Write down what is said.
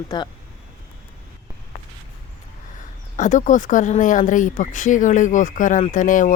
ಅಂತ. ಅದಕ್ಕೋಸ್ಕರನೇ, ಅಂದರೆ ಈ ಪಕ್ಷಿಗಳಿಗೋಸ್ಕರ ಅಂತಲೇ.